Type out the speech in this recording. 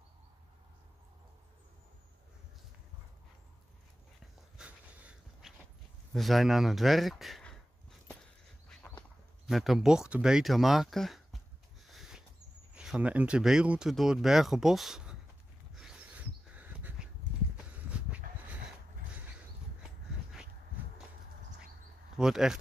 We zijn aan het werk met de bochten beter maken van de MTB-route door het Bergerbos. Het wordt echt